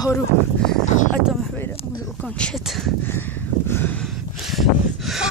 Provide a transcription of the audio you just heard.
Nahoru. Ať to video můžu ukončit.